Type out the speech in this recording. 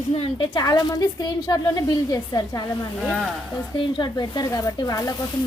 అంటే చాలా మంది స్క్రీన్ షాట్ లోనే బిల్ చేస్తారు. చాలా మంది స్క్రీన్ షాట్ పెడతారు కాబట్టి వాళ్ళ కోసం.